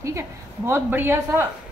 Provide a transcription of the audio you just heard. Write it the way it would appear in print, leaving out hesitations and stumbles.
ठीक है, बहुत बढ़िया सा।